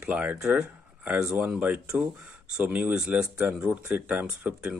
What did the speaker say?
Multiplied as 1 by 2, so mu is less than root 3 times 15.